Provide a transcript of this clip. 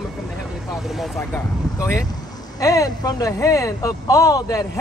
From the Heavenly Father, the Most High God. Go ahead. And from the hand of all that